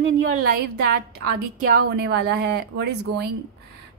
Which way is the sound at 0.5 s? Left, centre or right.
Right.